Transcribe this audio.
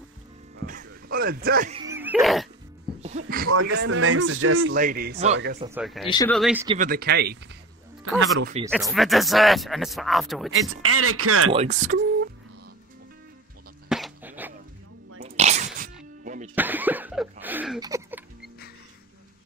What a day! Yeah. Well, I guess the name suggests lady, so I guess that's okay. You should at least give her the cake. Don't have it all for yourself. It's for dessert, and it's for afterwards. It's etiquette! Like school.